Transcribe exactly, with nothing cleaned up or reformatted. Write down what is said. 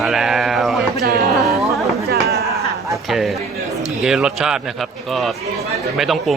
มาแล้วโอเค โอเค นี่รสชาตินะครับก็ ไม่ต้องปรุง